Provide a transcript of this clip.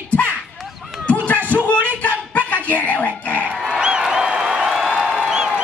Tutashughulika mpaka kieleweke.